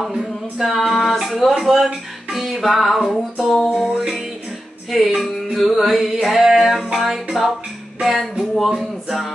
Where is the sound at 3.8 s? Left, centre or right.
Centre.